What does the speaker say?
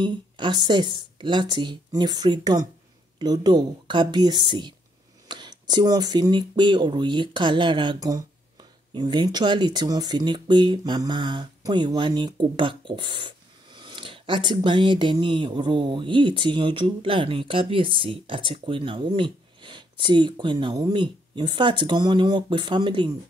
Access láti ní freedom lọ́dọ̀ kábíyèsí, tí wọ́n fi ní pé ọ̀rọ̀ yìí ká lára gan. Eventually, tí wọ́n fi ní pé màmá Queen wá ní kó back off. Àtìgbà yẹn dẹ̀ ni ọ̀rọ̀ yìí ti yanjú láàárín kábíyèsí àti Queen Naomi, tí Queen Naomi, in fact gan, wọ́n ní wọ́n pe family.